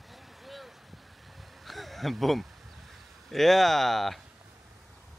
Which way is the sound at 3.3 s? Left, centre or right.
Centre.